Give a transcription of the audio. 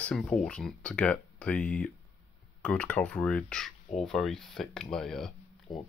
It's important to get the good coverage or very thick layer or